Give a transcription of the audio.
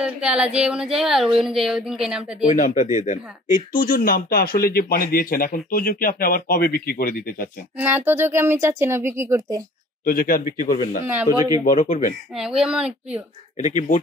তেলা যে অনুযায়ী আর ওই অনুযায়ী ওই দিনকে নামটা দিয়ে ওই নামটা দিয়ে দেন। হ্যাঁ। এই তোজোর নামটা আসলে যে মানে দিয়েছেন, এখন তোজোকে আপনি আবার কবে বিক্রি করে দিতে চাচ্ছেন? না, তোজোকে আমি চাচ্ছি না বিক্রি করতে। তোজোকে আর বিক্রি করবেন না? তোজোকে বড় করবেন? হ্যাঁ, ওই আমার অনেক প্রিয়। এটা কি?